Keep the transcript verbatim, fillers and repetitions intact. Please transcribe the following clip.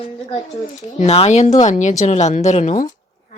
నాయందు అన్యజనులందరూ.